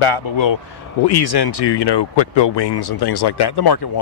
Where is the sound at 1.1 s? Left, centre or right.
Left.